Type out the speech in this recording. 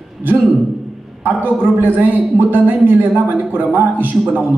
जुन अर्को ग्रुपले चाहिँ मुद्दा नै मिलेन भन्ने कुरामा इस्यु बनाउनु।